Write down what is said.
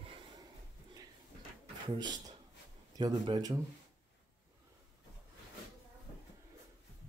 First, the other bedroom.